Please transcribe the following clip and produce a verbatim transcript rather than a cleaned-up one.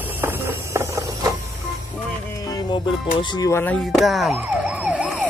Wih, mobil polisi warna hitam.